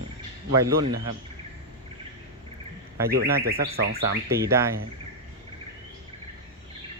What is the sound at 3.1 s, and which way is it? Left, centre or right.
Bird, right.